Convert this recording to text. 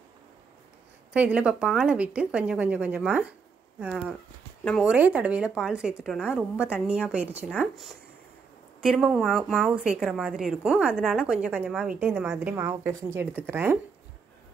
So இதில் இப்போ பாலை விட்டு கொஞ்சம் கொஞ்சம் கொஞ்சமாக நம்ம ஒரே தடவையில் பால் சேர்த்துட்டோன்னா ரொம்ப தண்ணியாக போயிடுச்சுன்னா திரும்பவும் மாவு சேர்க்குற மாதிரி இருக்கும். அதனால கொஞ்சம் கொஞ்சமாக விட்டு இந்த மாதிரி மாவு பிசைஞ்சு எடுத்துக்கிறேன்.